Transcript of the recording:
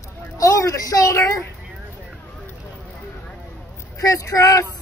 Over the shoulder. Crisscross.